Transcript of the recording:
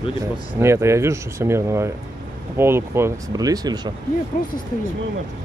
Люди просто Нет, я вижу, что все мирно. По поводу какого собрались или что? Не, просто стоим.